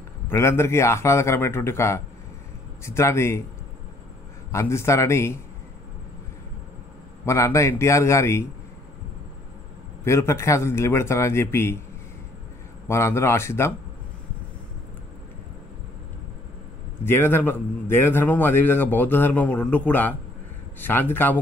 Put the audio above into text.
ప్రజలందరికీ ఆహ్లాదకరమైనటువంటి ఒక చిత్రాన్ని అందిస్తారని, మన అన్న ఎన్టీఆర్ గారి పేరు ప్రఖ్యాతులు నిలబెడతారని చెప్పి మనం అందరం ఆశిద్దాం. జైన ధర్మము అదేవిధంగా బౌద్ధ ధర్మము రెండు కూడా శాంతి కాము.